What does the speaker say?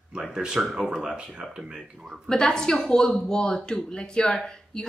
Like there's certain overlaps you have to make in order for. But that's your whole wall too. Like you